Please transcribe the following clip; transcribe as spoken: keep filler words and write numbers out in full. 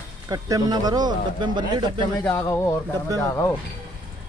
कट्टे में ना भरो, डब्बे में भर ली, डब्बे में जाएगा वो और डब्बे में जाएगा वो।